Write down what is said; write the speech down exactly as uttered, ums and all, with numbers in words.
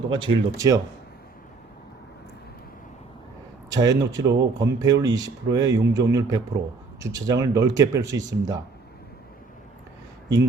도가 제일 높지요. 자연녹지로 건폐율 이십 퍼센트에 용적률 백 퍼센트, 주차장을 넓게 뺄 수 있습니다.